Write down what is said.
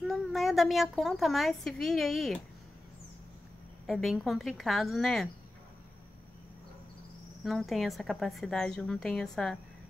Não é da minha conta mais, se vire aí. É bem complicado, né? Não tenho essa capacidade, eu não tenho essa.